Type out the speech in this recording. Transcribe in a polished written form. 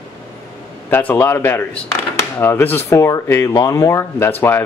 That's a lot of batteries. This is for a lawnmower. That's why